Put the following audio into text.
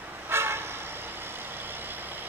(no speech)